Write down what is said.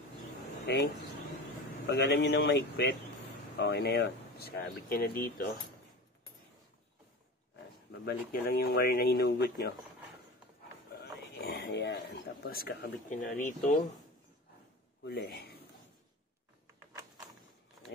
Okay? Pag alam nyo nang mahigpit, okay na yun. Sabit nyo na dito. Babalik nyo lang yung wire na hinugot nyo. Ayan. Tapos kakabit nyo na rito. Huli.